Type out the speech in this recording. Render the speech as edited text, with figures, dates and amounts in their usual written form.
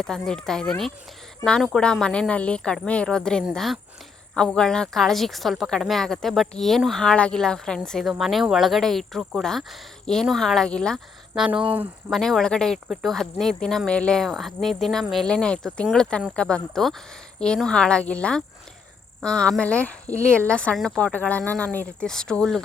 ತಂದಿಡ್ತಾಯಿದ್ದೀನಿ. ನಾನು ಕೂಡ ಮನೆಯಲ್ಲಿ ಕಡಿಮೆ ಇರೋದ್ರಿಂದ ಅವುಗಳನ್ನ ಕಾಳಜಿಗೆ ಸ್ವಲ್ಪ ಕಡಿಮೆ ಆಗುತ್ತೆ. ಬಟ್ ಏನೂ ಹಾಳಾಗಿಲ್ಲ ಫ್ರೆಂಡ್ಸ್, ಇದು ಮನೆ ಒಳಗಡೆ ಇಟ್ಟರೂ ಕೂಡ ಏನೂ ಹಾಳಾಗಿಲ್ಲ. ನಾನು ಮನೆ ಒಳಗಡೆ ಇಟ್ಬಿಟ್ಟು 15 ದಿನ ಮೇಲೇ ಆಯಿತು, ತಿಂಗಳ ತನಕ ಬಂತು, ಏನೂ ಹಾಳಾಗಿಲ್ಲ. ಆಮೇಲೆ ಇಲ್ಲಿ ಎಲ್ಲ ಸಣ್ಣ ಪಾಟ್ಗಳನ್ನು ನಾನು ಈ ರೀತಿ ಸ್ಟೂಲ್.